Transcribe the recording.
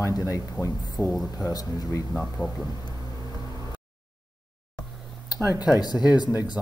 Finding a point for the person who's reading our problem. Okay, so here's an example.